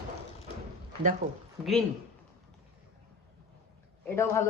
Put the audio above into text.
দেখো গ্রিন, এটাও ভালো।